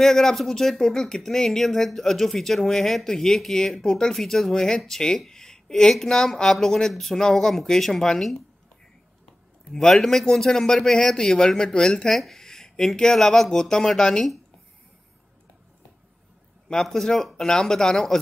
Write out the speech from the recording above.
अगर आपसे पूछे टोटल कितने इंडियंस हैं जो फीचर हुए हैं, तो ये किए टोटल फीचर्स हुए हैं 6। एक नाम आप लोगों ने सुना होगा, मुकेश अंबानी। वर्ल्ड में कौन से नंबर पे है, तो ये वर्ल्ड में 12th है। इनके अलावा गौतम अडानी, मैं आपको सिर्फ नाम बता रहा हूँ।